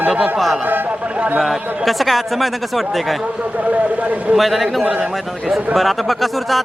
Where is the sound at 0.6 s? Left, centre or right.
Right.